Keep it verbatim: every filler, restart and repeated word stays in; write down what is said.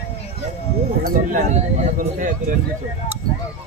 మన దొరికితే ఎద్దులు.